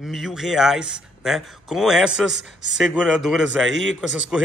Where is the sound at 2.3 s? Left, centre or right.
Right.